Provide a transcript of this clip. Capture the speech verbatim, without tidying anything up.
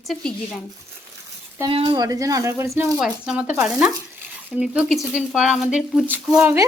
হচ্ছে piggy bank. তো আমি আমার বরের জন্য অর্ডার করেছিলাম, আমার পয়সা জমাতে পারে না। এমনিতেও কিছুদিন পর আমাদের পুচকু হবে।